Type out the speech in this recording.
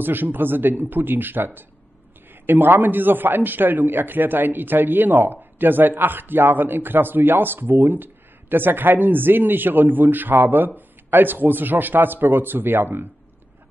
Russischen Präsidenten Putin statt. Im Rahmen dieser Veranstaltung erklärte ein Italiener, der seit 8 Jahren in Krasnojarsk wohnt, dass er keinen sehnlicheren Wunsch habe, als russischer Staatsbürger zu werden.